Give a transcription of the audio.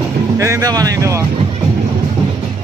ଏ ଦେବା ନାଇଁ ଦେବା।